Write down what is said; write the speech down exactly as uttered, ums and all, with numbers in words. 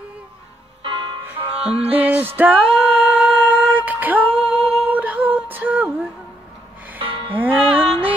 From this dark, cold hotel room and